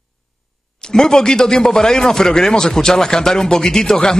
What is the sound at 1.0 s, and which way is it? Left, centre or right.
Speech, centre.